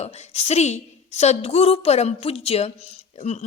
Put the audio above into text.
श्री सद्गुरू परमपूज्य.